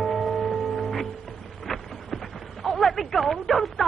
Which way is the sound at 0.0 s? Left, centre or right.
Centre.